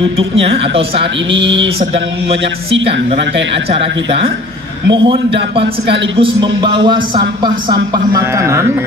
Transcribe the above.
Duduknya atau saat ini sedang menyaksikan rangkaian acara kita, mohon dapat sekaligus membawa sampah-sampah makanan.